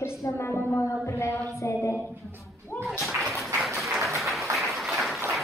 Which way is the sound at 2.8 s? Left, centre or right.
Centre.